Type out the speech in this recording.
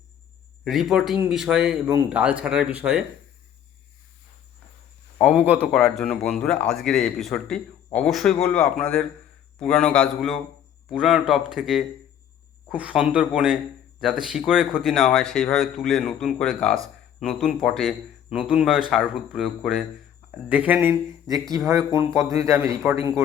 Reporting বিষয়ে এবং ডাল ছাঁটার বিষয়ে অবগত করার জন্য বন্ধুরা আজকের এই এপিসোডটি। অবশ্যই বলবো আপনাদের পুরানো গাছগুলো পুরানো টব থেকে খুব সন্তর্পণে যাতে শিকড়ের ক্ষতি না হয় সেইভাবে তুলে নতুন করে গাছ নতুন পটে নতুনভাবে সার ওষুধ প্রয়োগ করে দেখে নিন যে কীভাবে কোন পদ্ধতিতে আমি রিপোর্টিং।